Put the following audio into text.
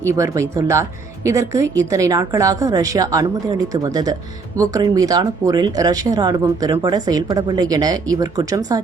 இவர் வைத்துள்ளார். இதற்கு இத்தனை நாட்களாக ரஷ்யா அனுமதி அளித்து வந்தது. உக்ரைன் மீதான போரில் ரஷ்ய ராணுவம் திறம்பட செயல்படவில்லை என இவர் குற்றம்.